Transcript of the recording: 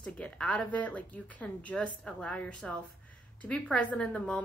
To get out of it. Like, you can just allow yourself to be present in the moment.